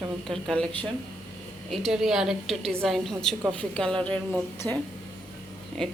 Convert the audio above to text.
চমৎকার কালেকশন। এটারই আরেকটা ডিজাইন হচ্ছে কফি কালারের মধ্যে।